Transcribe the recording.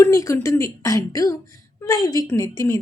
నీకుంటుంది అంటూ వైవిక్ నెత్తి మీద.